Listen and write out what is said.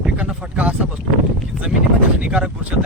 पिकांना फटका असा बसतो की जमिनीमध्ये हानिकारक बुरशा.